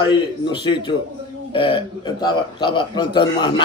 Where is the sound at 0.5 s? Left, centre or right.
Centre.